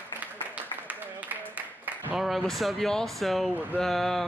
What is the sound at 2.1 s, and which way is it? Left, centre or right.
Speech, centre.